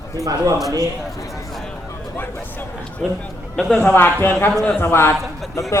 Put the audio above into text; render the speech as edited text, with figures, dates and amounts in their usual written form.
ที่มาร่วมวันนี้ ดรสวัสดิ์เชิญครับดรสวัสดิ์ดร.